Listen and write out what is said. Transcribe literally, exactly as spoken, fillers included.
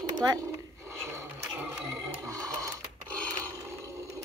What? Ch- uh, Chasing Pepper's car.